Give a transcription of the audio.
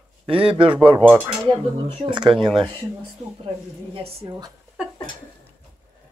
И бешбармак А я думаю, что из конины. Еще на стул пролили, я села.